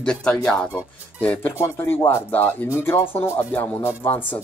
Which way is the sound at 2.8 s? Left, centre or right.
Left.